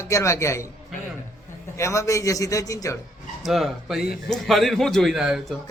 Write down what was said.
11 વાગે આવી. એમાં બે જશે તો ચિંચોડ. હા, પછી હું ફરીને હું જોઈને આવ્યો તો.